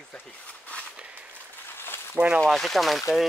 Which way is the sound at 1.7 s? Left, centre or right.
Left.